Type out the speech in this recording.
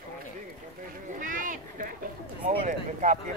មកវាការពារ។